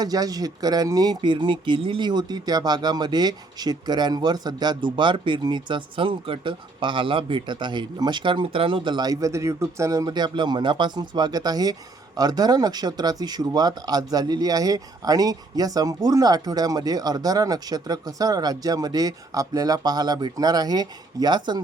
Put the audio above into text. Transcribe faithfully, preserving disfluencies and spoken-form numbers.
ज्या शेतकऱ्यांनी पेरणी केलेली होती त्या भागामध्ये शेतकऱ्यांवर सध्या दुबार पेरणीचं संकट पाहायला भेटत आहे. नमस्कार मित्रांनो, the live weather YouTube चॅनलमध्ये आपलं मनापासून स्वागत आहे. अर्धरा नक्षत्राची सुरुवात आज झालेली आहे आणि या संपूर्ण आठवड्यामध्ये अर्धरा नक्षत्र कसं राज्यामध्ये आपल्याला पाहायला भेटणार आहे या संदर्भात.